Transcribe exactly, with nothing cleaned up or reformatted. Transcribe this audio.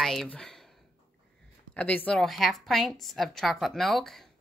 Of these little half pints of chocolate milk.